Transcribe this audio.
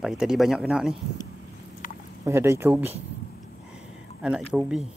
Pagi tadi banyak kena ni. Oh, ada ikan ubi. Anak ikan ubi.